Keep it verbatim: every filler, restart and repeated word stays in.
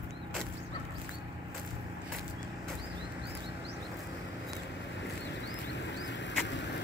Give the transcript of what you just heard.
(no speech)